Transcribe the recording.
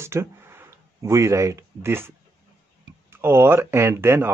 We write this R and then.